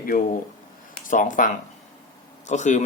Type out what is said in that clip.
อยู่ สองฝั่ง ก็คือ